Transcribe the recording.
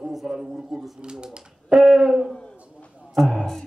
Fana bɛ wuli k'o bɛ furu ɲɔgɔn ma.